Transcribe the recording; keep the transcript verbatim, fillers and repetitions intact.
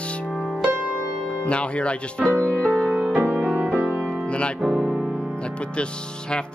Now here I just, and then I, I put this half.